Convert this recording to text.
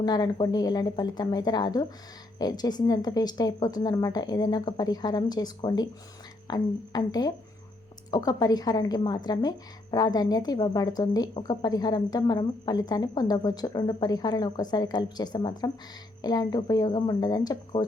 చేసుకున్నారనుకోండి, ఎలాంటి ఫలితం అయితే రాదు. చేసిందంతా వేస్ట్ అయిపోతుంది అనమాట. ఏదైనా ఒక పరిహారం చేసుకోండి. అంటే ఒక పరిహారానికి మాత్రమే ప్రాధాన్యత ఇవ్వబడుతుంది. ఒక పరిహారంతో మనం ఫలితాన్ని పొందవచ్చు. రెండు పరిహారాలు ఒక్కసారి కలిపి చేస్తే మాత్రం ఎలాంటి ఉపయోగం ఉండదని చెప్పుకోవచ్చు.